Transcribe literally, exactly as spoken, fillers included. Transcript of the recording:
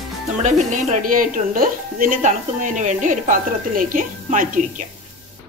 നമ്മുടെ filling ready ആയിട്ടുണ്ട്. ഇതിനെ തണുക്കുന്നതിന് വേണ്ടി ഒരു പാത്രത്തിലേക്ക് മാറ്റി വയ്ക്കാം.